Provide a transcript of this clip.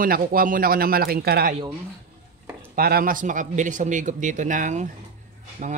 Kukuha muna ako ng malaking karayom para mas makabilis humigop dito ng mga